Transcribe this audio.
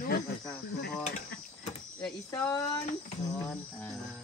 ເອື້ອຍອີຊອນ ຊອນ.